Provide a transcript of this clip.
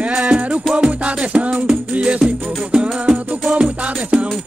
Quero com muita atenção, e esse povo eu canto com muita atenção.